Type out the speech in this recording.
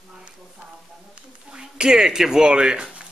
Chi è che vuole?